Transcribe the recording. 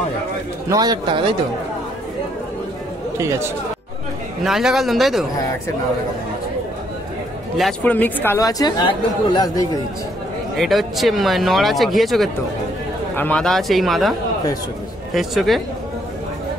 9,000 টাকা, তাই তো? ঠিক আছে। নাজরা কালদম, তাই তো? হ্যাঁ, এক সেট নাজরা কালদম আছে। ল্যাচ পুরো মিক্স কালো আছে, একদম পুরো ল্যাচ দেখে দিচ্ছি। এটা হচ্ছে নড় আছে ঘিয়ে চোখের তো, আর মাদা আছে এই মাদা ফ্রেশ চোখে। ফেস চোখে।